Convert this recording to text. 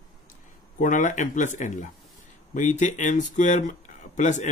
कोणाला? M plus एनला. मग इथे M square plus.